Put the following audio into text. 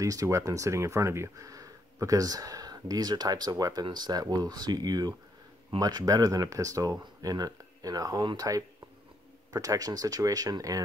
These two weapons sitting in front of you, because these are types of weapons that will suit you much better than a pistol in a home type protection situation.